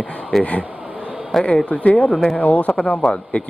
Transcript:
はい、JR ね、大阪難波駅。